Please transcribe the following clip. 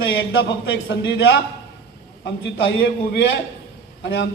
एकदा फक्त एक संधी द्या. आमची ताई एक उभी आहे आणि.